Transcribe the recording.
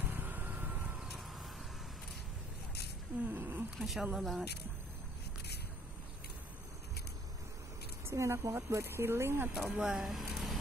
Masya Allah banget. Sini enak banget buat healing atau buat.